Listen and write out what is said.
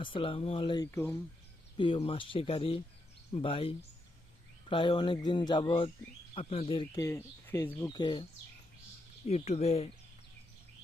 আসসালামু আলাইকুম প্রিয় মাছ শিকারী ভাই, প্রায় অনেক দিন যাবৎ আপনাদেরকে ফেসবুকে, ইউটিউবে।